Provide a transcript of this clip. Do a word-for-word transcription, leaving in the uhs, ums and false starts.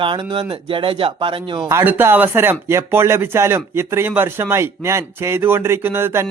കാണുന്നുവെന്ന് ജഡേജ പറഞ്ഞു. അടുത്ത അവസരം എപ്പോൾ ലഭിച്ചാലും ഇത്രയും വർഷമായി ഞാൻ ചെയ്തുകൊണ്ടിരിക്കുന്നത് തന്നെ.